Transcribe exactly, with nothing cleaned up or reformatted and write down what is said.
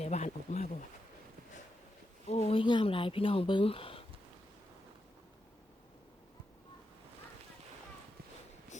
บ้านออกมาบ่ โอ้ยงามหลายพี่น้องเบิ้ง